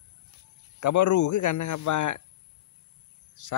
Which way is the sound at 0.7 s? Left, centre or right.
Left.